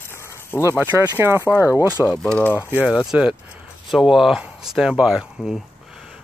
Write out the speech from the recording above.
Lit my trash can on fire. What's up? But yeah, that's it. So stand by.